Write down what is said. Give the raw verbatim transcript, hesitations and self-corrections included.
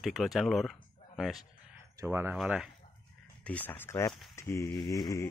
Diklo Channel, lur. Wes, coba waleh-waleh di subscribe, di.